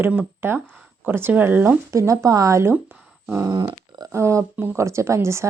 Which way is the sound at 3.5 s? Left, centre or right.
Right.